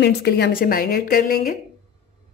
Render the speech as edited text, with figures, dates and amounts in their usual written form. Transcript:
Minutes के लिए हम इसे मैरिनेट कर लेंगे।